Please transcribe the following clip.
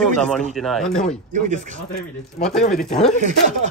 あまり見てない。何でもいい。良いですか？また読みでちゃう。